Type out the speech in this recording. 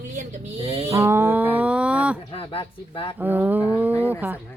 เรียนก็มี อ๋อ 5 บาท 10 บาท เออค่ะ